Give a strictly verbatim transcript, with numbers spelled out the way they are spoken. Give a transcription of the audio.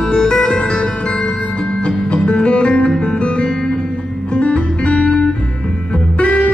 (no speech)